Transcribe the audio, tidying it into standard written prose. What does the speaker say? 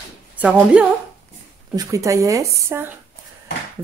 Ça rend bien, hein? Donc, je pris taille S.